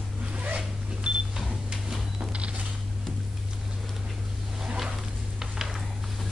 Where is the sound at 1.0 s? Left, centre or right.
Centre.